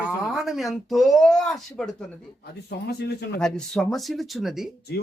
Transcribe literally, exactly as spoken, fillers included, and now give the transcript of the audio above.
ప్రాణం ఎంతో ఆశపడుతున్నది. అది సొమ్మసిల్లుచున్నది. అది సొమ్మసిల్లుచున్నది.